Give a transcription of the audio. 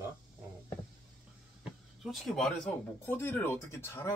솔직히 말해서 뭐 코디를 어떻게 잘하고.